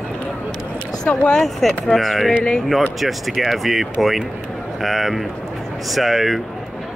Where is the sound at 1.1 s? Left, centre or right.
Left.